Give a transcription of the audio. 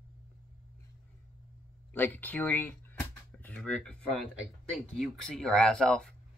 Like a cutie, which is reconfirmed, I think Uxie or Azelf.